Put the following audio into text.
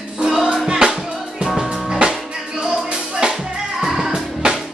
So naturally, I did not know it was love.